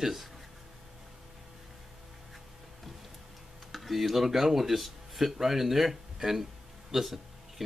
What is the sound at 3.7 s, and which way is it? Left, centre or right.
Speech, centre.